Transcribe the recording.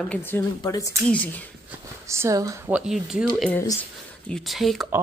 Consuming, but it's easy. So what you do is you take